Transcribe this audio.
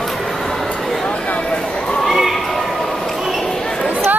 Usa!